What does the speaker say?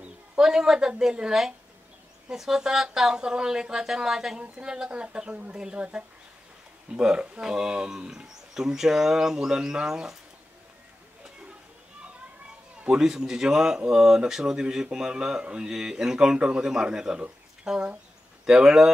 कोणी मदत दिली नाही. मी स्वतः काम करून लेकराच्या माझ्या हिमतीनं लग्न करून दिलं होतं. बरं, तुमच्या मुलांना पोलीस म्हणजे जेव्हा नक्षलवादी विजय कुमारला म्हणजे एन्काउंटरमध्ये मारण्यात आलं, हो. त्यावेळेला.